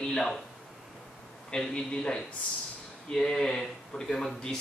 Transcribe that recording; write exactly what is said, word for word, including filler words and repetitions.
Ilaw. L E D lights. Yeah! Pwede kayo mag